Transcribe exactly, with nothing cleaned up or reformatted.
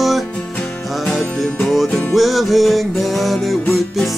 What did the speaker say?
I'd be more than willing, man, it would be.